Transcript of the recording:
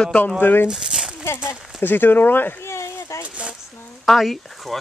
The Don doing? Yeah. Is he doing all right? Yeah, he had 8 last night. 8?